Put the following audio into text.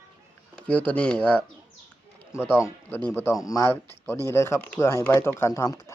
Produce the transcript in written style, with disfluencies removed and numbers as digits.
ฟิวส์ตัวนี้ก็บ่ต้องตัวนี้บ่ต้องมาตัวนี้เลยครับ เพื่อให้ไวต่อการทำ